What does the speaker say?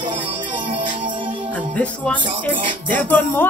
And this one is Devon Moore.